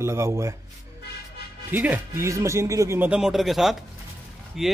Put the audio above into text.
लगा हुआ है, ठीक है। इस मशीन की जो कीमत है मोटर के साथ ये।